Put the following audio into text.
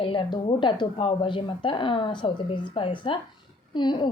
ಎಲ್ಲರದ್ದು ಊಟ ಆಯ್ತು, ಪಾವು ಭಾಜಿ ಮತ್ತು ಸೌತೆ ಬೀಜದ ಪಾಯಸ.